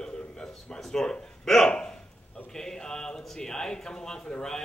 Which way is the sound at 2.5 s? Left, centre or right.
Centre.